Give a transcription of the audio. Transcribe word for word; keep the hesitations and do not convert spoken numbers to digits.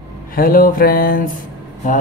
Hello friends.